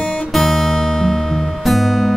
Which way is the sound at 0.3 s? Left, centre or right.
Centre.